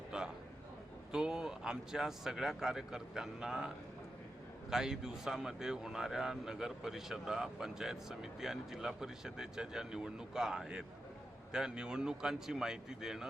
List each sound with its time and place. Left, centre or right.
0.1 s a man's voice: centre
4.7 s speech: centre